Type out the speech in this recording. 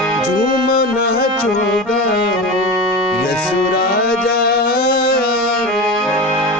झूमो नाचो गाओ यसु राजा आया है।